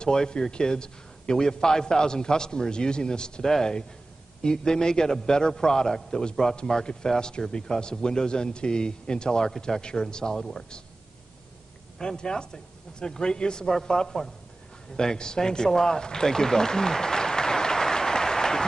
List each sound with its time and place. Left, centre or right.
0.0 s a man's voice: centre
12.0 s a man's voice: centre